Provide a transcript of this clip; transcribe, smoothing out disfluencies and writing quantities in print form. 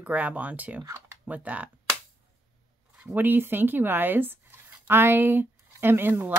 Grab onto with that. What do you think, you guys? I am in love.